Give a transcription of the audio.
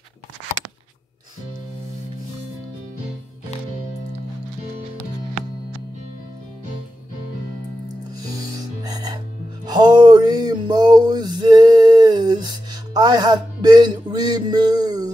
Holy Moses, I have been removed.